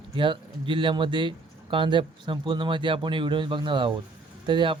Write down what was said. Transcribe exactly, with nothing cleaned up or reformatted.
या जिल्ह्यामध्ये कांद्या संपूर्ण माहिती आपण या व्हिडिओमध्ये बघणार आहोत. तरी आप.